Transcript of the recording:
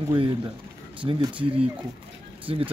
Ngoenda tinenge tiriko, tinenge.